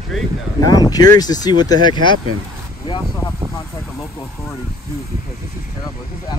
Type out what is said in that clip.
Now I'm curious to see what the heck happened. We also have to contact the local authorities too, because this is terrible. This is